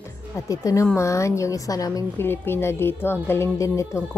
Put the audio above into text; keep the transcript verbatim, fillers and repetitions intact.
At ito naman, yung isa naming Pilipina dito, ang galing din nitong.